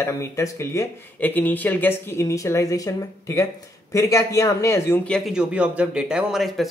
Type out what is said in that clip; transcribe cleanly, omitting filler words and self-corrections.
Parameters के लिए एक इनिशियल गेस की इनिशियलाइजेशन में, ठीक है। फिर क्या किया हमने, एज्यूम किया कि जो भी ऑब्जर्व डेटा है वो हमारा